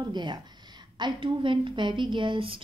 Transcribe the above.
और गया। आई to went, मैं भी गया।